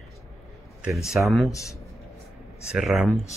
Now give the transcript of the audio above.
Tensamos, cerramos.